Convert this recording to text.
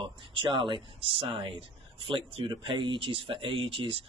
Charlie sighed, flicked through the pages for ages.